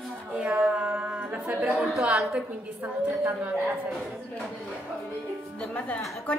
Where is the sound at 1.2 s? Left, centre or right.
Right.